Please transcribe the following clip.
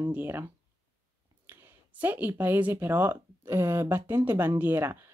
Bandiera. Se il paese però battente bandiera